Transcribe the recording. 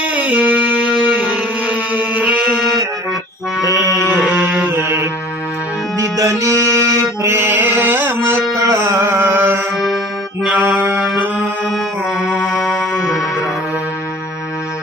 दिदली प्रेम कळा ज्ञान.